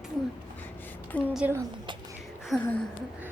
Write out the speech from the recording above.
분질렀는데.